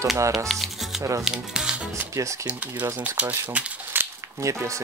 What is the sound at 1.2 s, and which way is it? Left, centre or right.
Speech, centre.